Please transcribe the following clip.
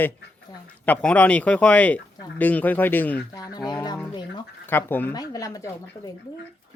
จ้ะ กับของเรานี่ค่อยๆ ดึง ค่อยๆดึง จ้านั่นเลยเวลามันเหวงเนาะ ครับผม เห็นไหมเวลามันจะออกมันก็เหวงปึ๊บ